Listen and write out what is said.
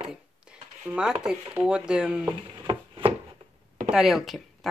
Маты под тарелки.